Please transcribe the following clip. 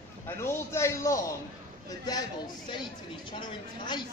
And all day long, the devil, Satan, he's trying to entice